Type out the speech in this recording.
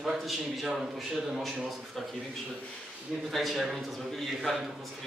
Praktycznie widziałem po 7-8 osób w takiej rikszy. Nie pytajcie, jak oni to zrobili, jechali po prostu.